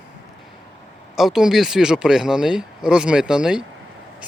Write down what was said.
Автомобіль свіжо пригнаний, розмитнений.